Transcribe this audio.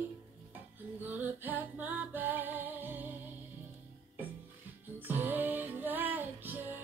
I'm gonna pack my bags and take that journey.